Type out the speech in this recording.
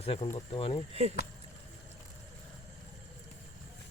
এখন বর্তমানে।